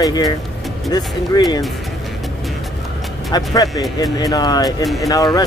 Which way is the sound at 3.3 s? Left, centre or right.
Centre.